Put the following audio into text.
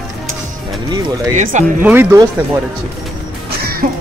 मैंने नहीं बोला ये। वो मेरी दोस्त है बहुत अच्छी।